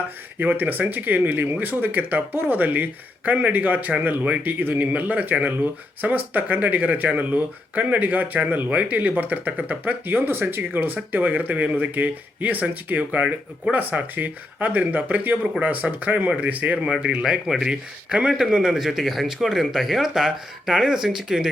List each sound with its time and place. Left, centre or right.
0.3 s speech: right; by 21.5 s centre